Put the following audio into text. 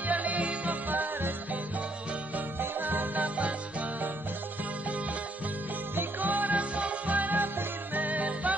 Lima para Espino, viva la Pascua. Mi corazón para firme.